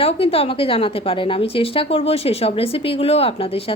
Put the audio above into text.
কিন্তু আমাকে জানাতে পারেন। আমি চেষ্টা করব সেসব রেসিপিগুলো আপনাদের সাথে।